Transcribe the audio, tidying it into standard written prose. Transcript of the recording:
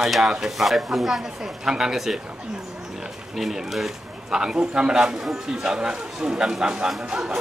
อาญาแต่ปรับปลูก ทำการเกษตร ทำการเกษตรครับ เนี่ยนี่เลยศาลรุกธรรมดาบุกรุกที่สาธารณะสู้กัน3 ศาลนะ